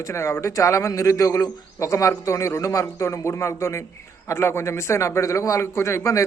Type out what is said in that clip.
వచ్చినాయి కాబట్టి చాలామంది నిరుద్యోగులు ఒక మార్కుతోని, 2 మార్కులతోని, 3 మార్కుతోని అట్లా కొంచెం మిస్ అయిన అభ్యర్థులకు వాళ్ళకి కొంచెం ఇబ్బంది.